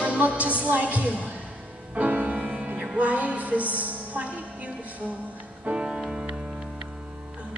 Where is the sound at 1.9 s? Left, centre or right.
Right.